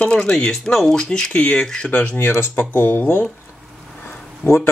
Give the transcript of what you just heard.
Что нужно есть? Наушнички, я их еще даже не распаковывал. Вот.